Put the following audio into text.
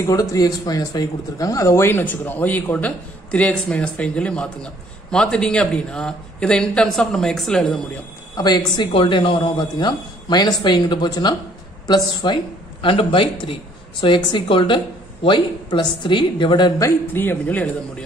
Equal to 3x minus 5 கொடுத்துருக்காங்க. அதை ஒய்னு வச்சுக்கிறோம். Y equal to 3x minus 5 சொல்லி மாற்றுங்க. மாற்றிட்டீங்க அப்படின்னா இதை in terms of நம்ம எக்ஸில் எழுத முடியும். அப்போ X equal to என்ன வரும் பார்த்தீங்கன்னா, மைனஸ் ஃபைவ் இங்கிட்டு போச்சுன்னா plus 5 and by 3. So x equal to y plus 3 divided by 3 அப்படின்னு சொல்லி எழுத முடியும்.